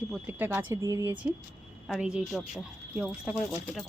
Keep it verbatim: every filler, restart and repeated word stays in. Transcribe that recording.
প্রত্যেকটা গাছে দিয়ে দিয়েছি। আর এই যে এই টবটা কী অবস্থা করে গর্তটা।